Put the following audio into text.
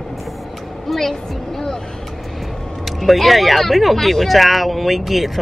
Messing up. But yeah, y'all, we gonna get with y'all when we get to